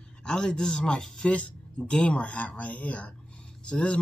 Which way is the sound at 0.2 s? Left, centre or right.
Centre.